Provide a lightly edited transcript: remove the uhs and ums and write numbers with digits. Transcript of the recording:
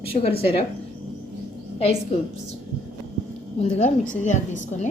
Sugar syrup, ice cubes. ముందుగా mixie jar తీసుకొని.